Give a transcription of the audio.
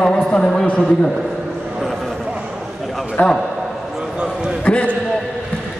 Ostanemo još odigrati. Evo, krećemo.